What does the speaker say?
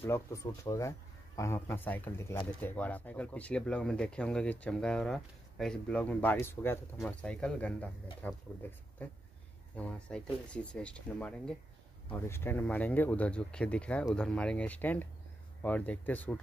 Blog तो shoot हो गया और हम अपना साइकिल दिखला देते हैं एक बार। आप साइकिल पिछले ब्लॉग में देखे होंगे कि चमका हो रहा, और इस ब्लॉग में बारिश हो गया था तो हमारा साइकिल गंदा हो गया था। आप लोग देख सकते हैं हमारा साइकिल इसी से स्टैंड मारेंगे और स्टैंड मारेंगे उधर जो खेत दिख रहा है उधर मारेंगे स्टैंड और देखते शूट।